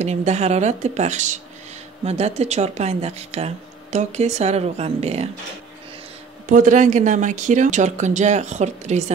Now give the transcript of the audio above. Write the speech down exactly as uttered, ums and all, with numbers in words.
در حرارت پخش مدت چهار پنج دقیقه تا که سر روغن بیه. پودرنگ نمکی را چهار کنجه خرد ریزه.